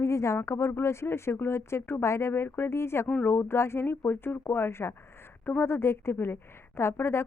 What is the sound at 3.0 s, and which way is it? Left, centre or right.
Speech, left.